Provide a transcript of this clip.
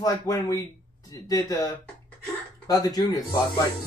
Like when we did the Bowser Jr.'s boss fight.